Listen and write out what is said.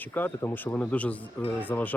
Чекати, тому що вони дуже заважають.